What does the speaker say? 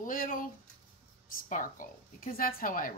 Little sparkle, because that's how I